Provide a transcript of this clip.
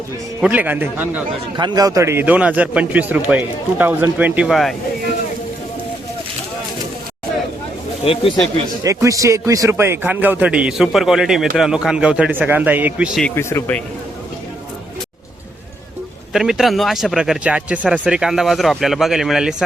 कुठले कांदे? खानगाव थडी, 2025 रुपये, 2025. 2121. 2121 रुपये, खानगाव थडी. सुपर क्वालिटी मित्रांनो, खानगाव थडीचा कांदा आहे, 2121 रुपये. तर मित्रांनो, अशा प्रकारचे आजचे सरासरी कांदा बाजार आपल्याला बघायला मिळाले.